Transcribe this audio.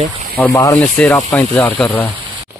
और बाहर में शेर आपका इंतजार कर रहा है।